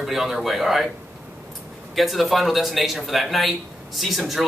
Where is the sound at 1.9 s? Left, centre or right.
Centre.